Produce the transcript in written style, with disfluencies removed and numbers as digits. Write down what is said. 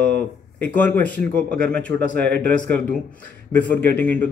एक और क्वेश्चन को अगर मैं छोटा सा एड्रेस कर दूं before getting into.